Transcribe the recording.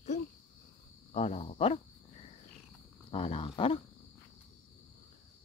くん。ゴロゴロ。ゴロゴロ。